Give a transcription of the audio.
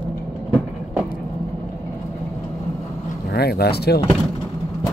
All right, last hill.